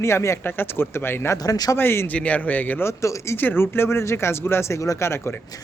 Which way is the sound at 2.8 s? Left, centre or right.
Left.